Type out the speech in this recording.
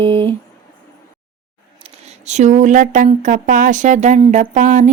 శూలటంకపాశదండపాణి.